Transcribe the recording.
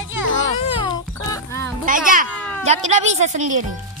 Nah, buka. Aja, Jaki dah bisa sendiri.